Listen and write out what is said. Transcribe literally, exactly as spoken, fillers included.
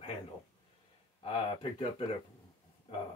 Handle. I picked up at a uh,